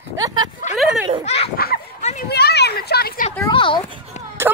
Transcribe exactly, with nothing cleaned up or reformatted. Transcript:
I mean, we are animatronics after all. Come.